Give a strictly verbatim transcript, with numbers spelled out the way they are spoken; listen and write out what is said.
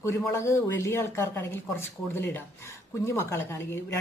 കുരുമുളക് വലിയ ആൾക്കാർക്കാണെങ്കിൽ കുറച്ച് കൂടുതലിടാം, കുഞ്ഞു മക്കൾക്കാണെങ്കിൽ.